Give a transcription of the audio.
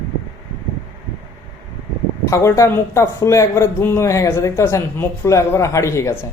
ছাগলটার মুখটা ফুলে একবারে দুমদুমে হয়ে গেছে, দেখতে পাচ্ছেন? মুখ ফুলে একবারে হাঁড়ি হয়ে গেছে।